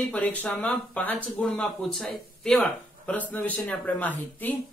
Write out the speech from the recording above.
પરીક્ષામાં 5 ગુણમાં પૂછાય તેવા પ્રશ્ન વિશેની આપણે માહિતી.